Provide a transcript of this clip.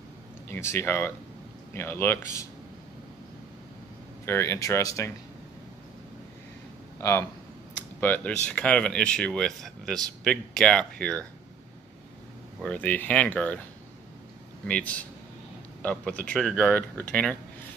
You can see how it, you know, looks. Very interesting. But there's kind of an issue with this big gap here where the handguard meets up with the trigger guard retainer.